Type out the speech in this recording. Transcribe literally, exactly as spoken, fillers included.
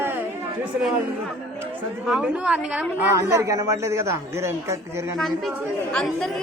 చూసిన వాళ్ళు సర్దుకోండి. అవును, అన్ని ఆ, అందరికి కనబడలేదు కదా, జర వెనకకి జరగండి. అందరికి.